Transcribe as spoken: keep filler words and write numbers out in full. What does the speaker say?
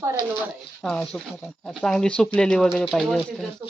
हां, सुपर चांगली सुकलेली वगैरे पाहिजे असते.